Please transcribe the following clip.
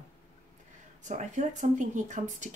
So I feel like something here comes together.